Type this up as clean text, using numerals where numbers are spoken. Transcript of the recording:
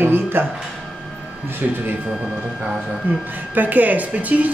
Vita. Di solito telefono quando vado a casa. Perché specifici.